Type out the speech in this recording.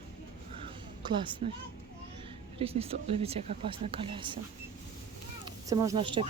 Класне. Різні. Дивіться, яка класна коляся. Це можна ще.